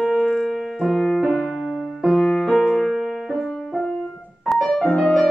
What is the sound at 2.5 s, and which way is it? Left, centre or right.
Music, centre.